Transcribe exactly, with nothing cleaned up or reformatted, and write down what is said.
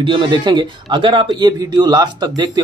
Video में देखेंगे। अगर आप ये वीडियो लास्ट तक देखते